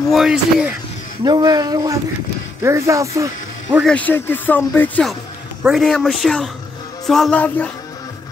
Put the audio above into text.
Boy is here. No matter the weather. There's Elsa. We're gonna shake this some bitch up. Right, Aunt Michelle? So I love you.